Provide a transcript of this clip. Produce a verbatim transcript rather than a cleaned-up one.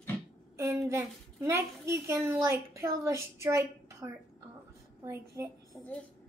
And then next you can like peel the stripe part off like this.